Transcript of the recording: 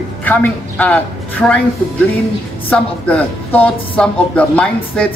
Coming, trying to glean some of the thoughts, some of the mindsets.